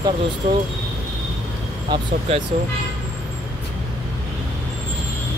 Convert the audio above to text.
नमस्कार दोस्तों, आप सब कैसे हो?